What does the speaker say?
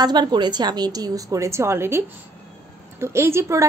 পাঁচবার করেছি আমি, এটি ইউজ করেছি অলরেডি। তো এই যে প্রোডাক্ট।